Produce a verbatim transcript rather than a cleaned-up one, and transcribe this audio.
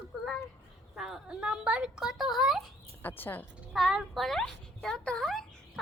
Number কত হয়? আচ্ছা। তারপরে যত হয়।